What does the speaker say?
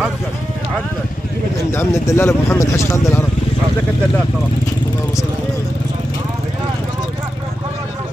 عند عمنا الدلال أبو محمد حاج خالد العرب. عندك الدلال ترى. اللهم صل على محمد.